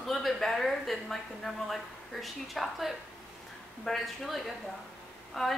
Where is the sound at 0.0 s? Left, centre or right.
Centre.